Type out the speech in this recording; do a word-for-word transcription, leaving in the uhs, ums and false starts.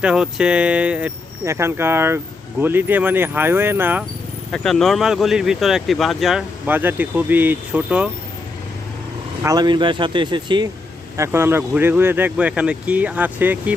এটা হচ্ছে এখানকার গলি দিয়ে, মানে হাইওয়ে না, একটা নর্মাল গলির ভিতরে একটি বাজার। বাজারটি খুবই ছোট। আলামিন ভাইয়ের সাথে এসেছি, এখন আমরা ঘুরে ঘুরে দেখবো এখানে কি আছে কি।